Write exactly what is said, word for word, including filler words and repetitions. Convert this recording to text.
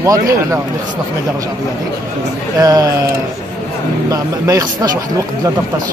واضح على اللي خصنا في نادي الرجاء الرياضي. آه ما، ما يخصناش واحد الوقت l'adaptation.